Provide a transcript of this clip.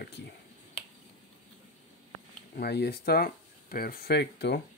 Aquí. Ahí está. Perfecto.